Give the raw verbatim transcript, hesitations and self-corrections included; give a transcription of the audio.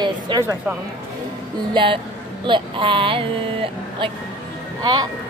There's my phone. Le, le, uh, like, uh.